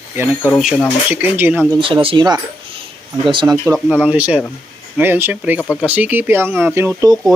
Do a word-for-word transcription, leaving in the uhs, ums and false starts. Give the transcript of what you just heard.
Kaya nagkaroon siya ng check engine hanggang sa nasira. Hanggang sa nagtulak na lang si sir. Ngayon, syempre, kapag ka C K P ang uh, tinutukoy,